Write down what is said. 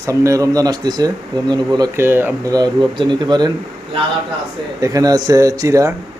সামনে রমজান আসতেছে, রমজান উপলক্ষে আপনারা রুহআফজা নিতে পারেন। লালাটা আছে। এখানে আছে চিরা।